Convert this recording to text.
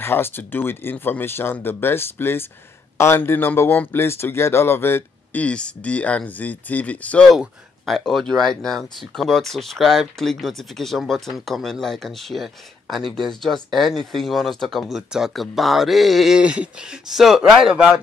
Has to do with information, the best place and the number one place to get all of it is DNZ TV. So I urge you right now to come out, subscribe, click notification button, comment, like, and share. And if there's just anything you want us to talk about, we'll talk about it. So right about